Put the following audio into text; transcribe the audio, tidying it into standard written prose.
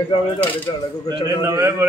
تہاڈے کول۔ نہیں، نویں۔